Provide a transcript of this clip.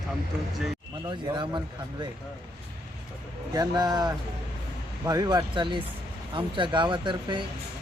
थांबतो. जय. मनोज हिरामन खांदवे यांना भावी वाटचालीस आमच्या गावातर्फे.